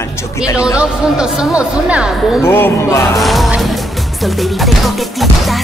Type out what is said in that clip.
Y los dos juntos somos una bomba. Solterita y coquetita.